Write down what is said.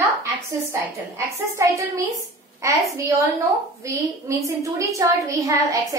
Now axis title. Axis title means, as we all know, we means in 2D chart we have x.